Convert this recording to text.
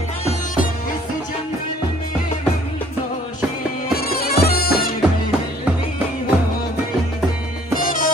इस जंगल में हम दो शेर, चल कर जल्दी हो गई।